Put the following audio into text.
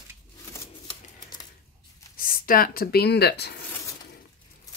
Start to bend it.